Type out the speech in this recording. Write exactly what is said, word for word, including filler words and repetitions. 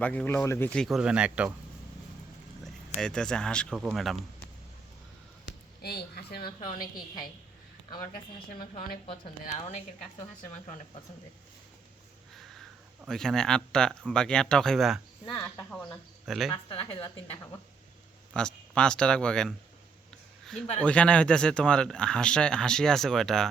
বাকিগুলো বলে বিক্রি করবে না একটাও। এইটা হচ্ছে হাঁস খোকো ম্যাডাম। এই হাঁসের মাংস অনেকেই খায়, আমার কাছে হাঁসের মাংস অনেক পছন্দের, আর অনেকের কাছেও হাঁসের মাংস অনেক পছন্দের। ওইখানে আটটা, বাকি আটটাও খাইবা? না, আটটা খাবো না। তাহলে পাঁচটা রাখে দেবো, তিনটা খাবো। পাঁচ পাঁচটা রাখবা কেন? ডিম পাড়া। ওইখানে হইতেছে তোমার হাঁসে হাসি আছে কয়টা?